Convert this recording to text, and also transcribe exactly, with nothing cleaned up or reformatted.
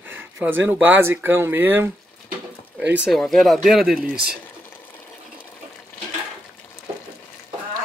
Fazendo o basicão mesmo. É isso aí, uma verdadeira delícia.